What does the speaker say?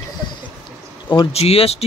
और GST।